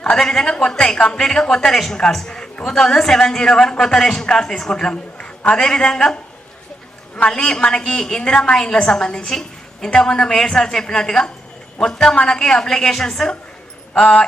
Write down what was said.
అదేవిధంగా కొత్త కంప్లీట్గా కొత్త రేషన్ కార్డ్స్ 2701 కొత్త రేషన్ కార్డ్స్ తీసుకుంటున్నాం. అదేవిధంగా మళ్ళీ మనకి ఇందిరమ్మ ఇండ్లకు సంబంధించి ఇంతకుముందు మేయర్ సార్ చెప్పినట్టుగా మొత్తం మనకి అప్లికేషన్స్.